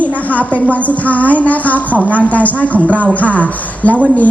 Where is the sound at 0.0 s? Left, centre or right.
Left.